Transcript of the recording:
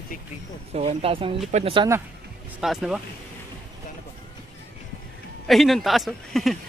So, ang taas ng lipad na sana. Sa taas na ba? Ay, nung taas oh.